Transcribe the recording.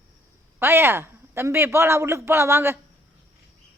வாயா தம்பி, போகலாம், உள்ளுக்கு போகலாம் வாங்க.